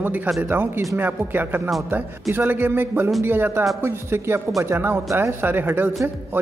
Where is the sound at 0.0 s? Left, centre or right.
Right.